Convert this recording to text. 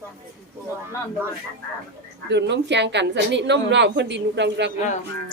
นอนบ่ ดูดนมแข่งกันสันนี่นมน้องเพิ่นดินลุกดักๆ เออ